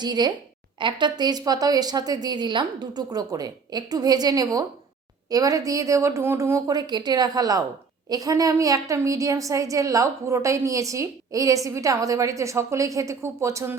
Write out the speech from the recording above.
জিরে, একটা তেজপাতাও এর সাথে দিয়ে দিলাম দু টুকরো করে, একটু ভেজে নেব। এবারে দিয়ে দেবো ডুমো ডুমো করে কেটে রাখা লাউ। এখানে আমি একটা মিডিয়াম সাইজের লাউ পুরোটাই নিয়েছি। এই রেসিপিটা আমাদের বাড়িতে সকলেই খেতে খুব পছন্দ।